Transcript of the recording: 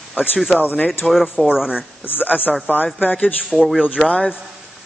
A 2008 Toyota 4Runner. This is SR5 package, four-wheel drive.